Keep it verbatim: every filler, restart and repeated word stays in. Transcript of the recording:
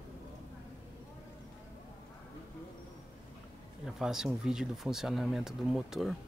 Já faço um vídeo do funcionamento do motor.